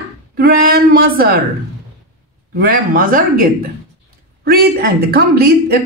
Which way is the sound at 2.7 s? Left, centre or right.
Right.